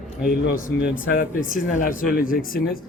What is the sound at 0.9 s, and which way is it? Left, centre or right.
Speech, left.